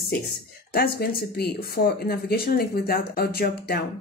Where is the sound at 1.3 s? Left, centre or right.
Left.